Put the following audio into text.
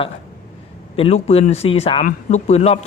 เป็นลูกปืน C3 ลูกปืนรอบ